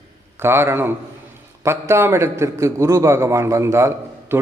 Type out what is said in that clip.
காரணம், 10ஆம் இடத்திற்கு குரு பகவான் வந்தால்